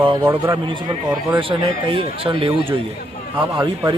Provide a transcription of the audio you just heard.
Vadodara municipal કોર્પોરેશને કંઈ action લેવું જોઈએ. આવી.